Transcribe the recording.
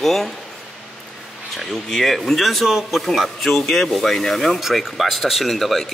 자, 여기에 운전석 보통 앞쪽에 뭐가 있냐면 브레이크 마스터 실린더가 있기.